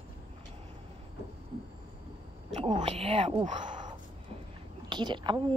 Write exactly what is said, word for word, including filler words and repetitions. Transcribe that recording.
Oh, yeah. Oh, get it. Oh.